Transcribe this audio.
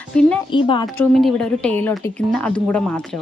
പിന്നെ ഈ ബാത്റൂമിന്റെ ഇവിടെ ഒരു ടൈൽ ഒട്ടിക്കുന്ന അതും കൂടെ മാത്രമേ.